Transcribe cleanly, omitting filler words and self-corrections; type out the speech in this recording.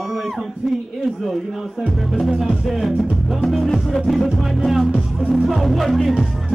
All the way from P Izzle, you know what I'm saying? Represent out there. But I'm doing this for the people right now. This is called working.